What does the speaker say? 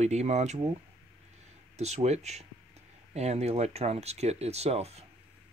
Module, the switch, and the electronics kit itself.